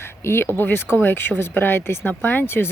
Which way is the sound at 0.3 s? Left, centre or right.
Left.